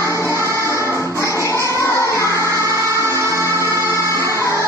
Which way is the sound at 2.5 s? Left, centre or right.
Right.